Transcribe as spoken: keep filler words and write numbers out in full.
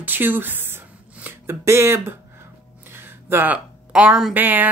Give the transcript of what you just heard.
Tooth, the bib, the armband.